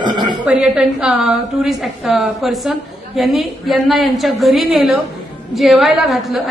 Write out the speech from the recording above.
पर्यटन tourist person यांना यांच्या घरी नेलं, जेवायला घातलं.